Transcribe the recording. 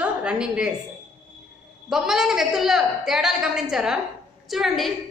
Running race. బొమ్మలోని వ్యక్తుల్లో తేడాలు గమనించారా? చూడండి.